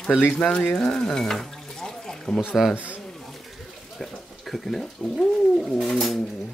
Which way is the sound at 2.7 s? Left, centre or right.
Right.